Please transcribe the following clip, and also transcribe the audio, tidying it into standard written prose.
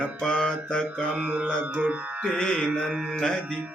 పాతకముల గొట్టేనన్నది.